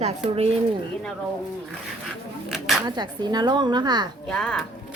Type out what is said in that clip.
จากสุรินทร์ ศรีนรงค์ มาจากศรีนรงค์เนาะค่ะ จ้า